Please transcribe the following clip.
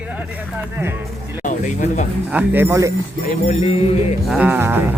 Oh, dari mana bang? Ah, dari Molek. Ayam molek. Ah.